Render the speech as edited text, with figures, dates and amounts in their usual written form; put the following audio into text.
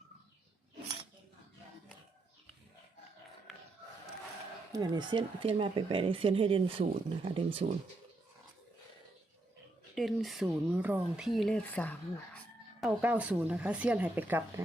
อย่างนี้เซียนมาไปได้เซียนให้เด่น0นะคะ เด่น0เด่น0รองที่เลข3นะคะเอา90นะคะเซียนให้ไปกลับนะ